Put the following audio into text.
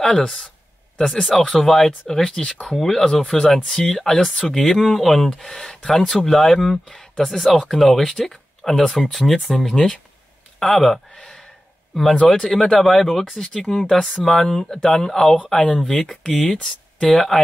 Alles. Das ist auch soweit richtig cool, also für sein Ziel alles zu geben und dran zu bleiben, das ist auch genau richtig. Anders funktioniert es nämlich nicht. Aber man sollte immer dabei berücksichtigen, dass man dann auch einen Weg geht, der